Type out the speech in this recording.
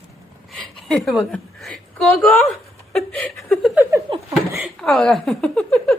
हे बघा कोको, हा बघा.